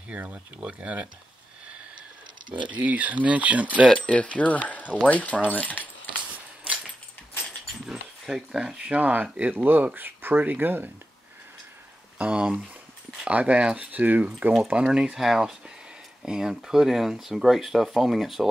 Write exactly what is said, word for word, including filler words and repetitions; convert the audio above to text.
Here, I'll let you look at it. But he's mentioned that if you're away from it, just take that shot, it looks pretty good. Um, I've asked to go up underneath house and put in some great stuff foaming insulation.